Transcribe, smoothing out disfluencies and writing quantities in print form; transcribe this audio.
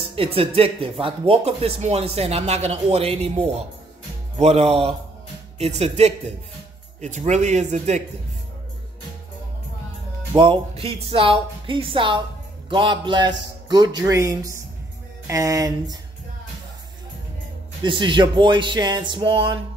It's addictive. I woke up this morning saying I'm not going to order anymore. But it's addictive. It really is addictive. Well, peace out. Peace out. God bless. Good dreams. And this is your boy, Shan Swan.